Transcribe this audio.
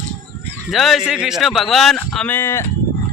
જય શ્રી કૃષ્ણ ભગવાન. અમે.